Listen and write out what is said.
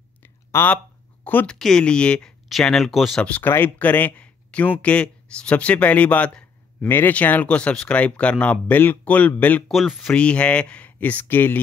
आप खुद के लिए चैनल को सब्सक्राइब करें, क्योंकि सबसे पहली बात, मेरे चैनल को सब्सक्राइब करना बिल्कुल बिल्कुल फ्री है। इसके लिए।